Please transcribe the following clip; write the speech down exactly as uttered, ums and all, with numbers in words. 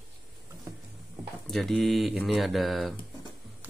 Jadi ini ada.